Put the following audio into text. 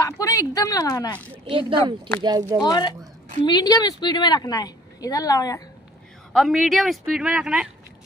आपको ना एकदम लगाना है, एकदम, ठीक है, एकदम। और मीडियम स्पीड में रखना है। इधर लाओ यार, और मीडियम स्पीड में रखना है।